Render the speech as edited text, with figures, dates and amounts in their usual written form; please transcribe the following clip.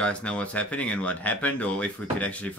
Guys know what's happening and what happened, or if we could actually.